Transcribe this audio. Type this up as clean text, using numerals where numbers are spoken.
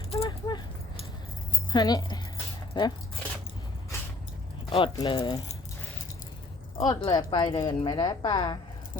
มามา อันนี้ เร็ว อดเลย อดเลยไปเดินไม่ได้ป่า